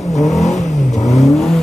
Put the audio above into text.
(no speech)